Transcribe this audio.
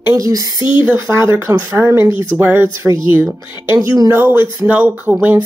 And you see the Father confirming these words for you, and you know it's no coincidence.